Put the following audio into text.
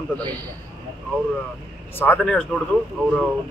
ಅವರ ಸಾಧನೆ ಅಷ್ಟು ದೊಡ್ಡದು, ಅವರ.